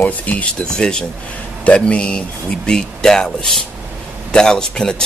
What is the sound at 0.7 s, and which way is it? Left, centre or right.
A man's voice, centre.